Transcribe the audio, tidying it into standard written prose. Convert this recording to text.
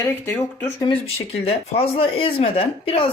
Gerek de yoktur. Temiz bir şekilde fazla ezmeden biraz